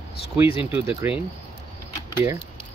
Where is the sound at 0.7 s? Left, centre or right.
Centre.